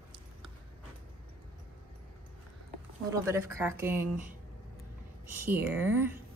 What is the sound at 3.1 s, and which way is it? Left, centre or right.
Speech, centre.